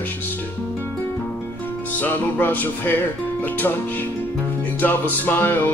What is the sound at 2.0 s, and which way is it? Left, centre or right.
Music, left.